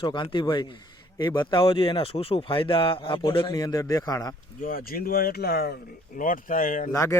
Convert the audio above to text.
છો કાંતિભાઈ, એ બતાવો જોઈએ એના શું શું ફાયદા આ પ્રોડક્ટની અંદર દેખાણા. જો આ ઝીંડવા એટલા લોટ થાય. લાગે.